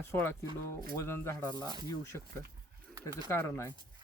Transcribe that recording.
16 kilo वजन झाडाला येऊ शकतं. त्याचं कारण आहे.